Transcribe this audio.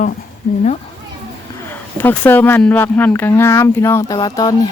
นี่เนาะ ผักเซอร์มันวักหันก็งามพี่น้อง แต่ว่าตอนนี้